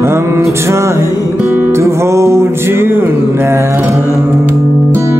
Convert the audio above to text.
I'm trying to hold you now.